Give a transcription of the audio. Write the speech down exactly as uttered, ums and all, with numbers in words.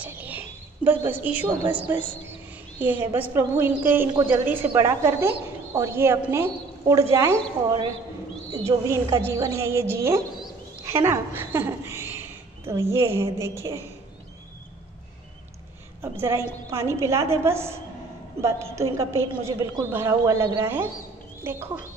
चलिए बस बस ईशु बस बस ये है, बस प्रभु इनके इनको जल्दी से बड़ा कर दे और ये अपने उड़ जाएं और जो भी इनका जीवन है ये जिए, है ना। तो ये है देखिए, अब ज़रा इनको पानी पिला दे बस, बाकी तो इनका पेट मुझे बिल्कुल भरा हुआ लग रहा है। देखो।